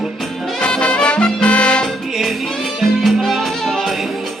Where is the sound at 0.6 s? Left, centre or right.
Left.